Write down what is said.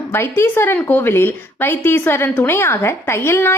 வைத்தீஸ்வரன் கோவிலில் வைத்தீஸ்வரன் துணையாக தையல்.